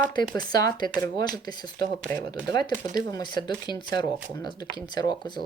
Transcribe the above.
Писати, тривожитися з того приводу. Давайте подивимося до кінця року. У нас до кінця року.